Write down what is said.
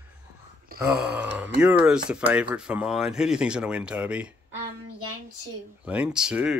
Oh, Miura's the favourite for mine. Who do you think's going to win, Toby? Lane 2. Lane 2.